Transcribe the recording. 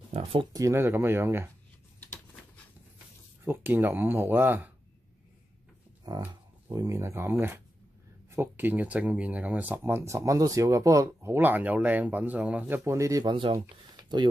啊，福建咧就咁嘅樣嘅，福建就5毫啦。啊，背面係咁嘅，福建嘅正面係咁嘅，10蚊，10蚊都少嘅，不過好難有靚品相啦。一般呢啲品相都要。